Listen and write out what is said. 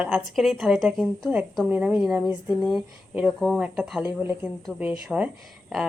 আজকের এই থালিটা কিন্তু একদম নিরামিষ দিনে এরকম একটা থালি হলে কিন্তু বেশ হয়।